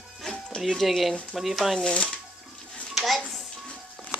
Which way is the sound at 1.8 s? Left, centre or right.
Left.